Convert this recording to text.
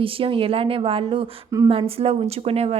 విషయం ఇలానే వాళ్ళు మనసులో ఉంచుకునేవారు.